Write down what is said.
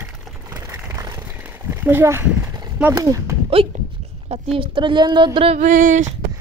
Mas vá, maltinha. Ui, já te estralhando outra vez.